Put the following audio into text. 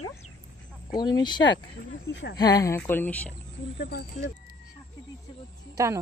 কলমি শাক? হ্যাঁ হ্যাঁ, কলমি শাক। তুলতে পারলে শাক খেতে ইচ্ছে করছে। টানো।